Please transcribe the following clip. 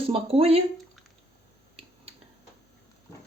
Смакує.